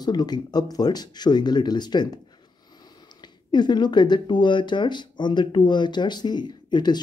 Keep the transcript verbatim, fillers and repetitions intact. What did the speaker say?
Looking upwards, showing a little strength. If you look at the two hour charts, on the two hour chart, see it is